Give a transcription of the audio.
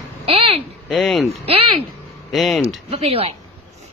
And. And. And. And. په رواية.